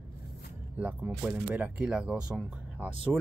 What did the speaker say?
Como pueden ver aquí, las dos son azules.